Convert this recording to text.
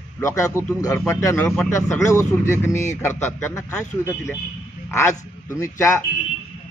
लोकांकडून घरपट्ट्या नळपट्ट्या सगळे वसूल जे कोणी करतात त्यांना काय सुविधा दिल्या? आज तुम्ही च्या.